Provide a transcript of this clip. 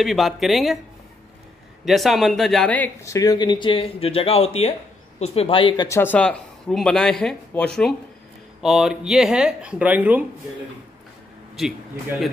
भी बात करेंगे। जैसा हम अंदर जा रहे हैं, एक सीढ़ियों के नीचे जो जगह होती है उस पर भाई एक अच्छा सा रूम बनाए हैं, वॉशरूम। और ये है ड्राइंग रूम जी। ये।